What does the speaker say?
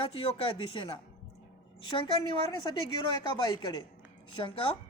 योग काय दिसेना. शंका निवारण्यासाठी गेलो एका बाईकडे. शंका.